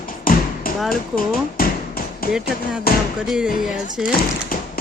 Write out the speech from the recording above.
બાળકો બેઠકના દાવ કરી રહ્યા છે.